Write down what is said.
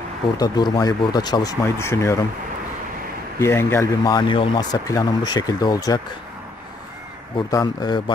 Burada durmayı, burada çalışmayı düşünüyorum. Bir engel, bir mani olmazsa planım bu şekilde olacak. Buradan.